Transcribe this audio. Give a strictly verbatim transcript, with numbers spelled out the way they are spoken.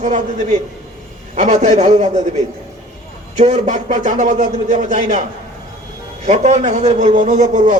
রাজনীতিবিদ, আমরা চাই ভালো রাজনীতিবিদ। চোর, বাটপার, চাঁদাবাজ রাজনীতিবিদ আমরা চাই না। সকল নেতাদের বলবো, অনুরোধ করবো।